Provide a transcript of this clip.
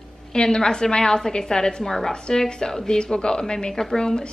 In the rest of my house, like I said, it's more rustic, so these will go in my makeup room.